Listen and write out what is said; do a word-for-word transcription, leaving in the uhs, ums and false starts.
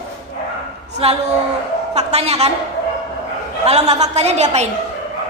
Selalu faktanya kan? Kalau nggak faktanya diapain?